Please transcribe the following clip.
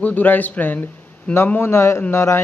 Durai friend Namo Narayan.